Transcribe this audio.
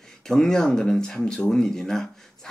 격려한 거는 참 좋은 일이나.